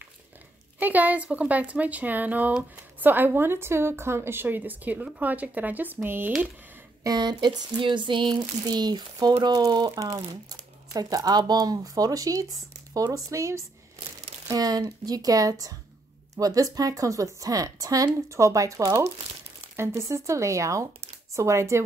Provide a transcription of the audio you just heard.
Hey guys, welcome back to my channel. So I wanted to come and show you this cute little project that I just made, and it's using the photo, it's like the album photo sheets, photo sleeves, and you get, well, this pack comes with 10 12 by 12, and this is the layout. So what I did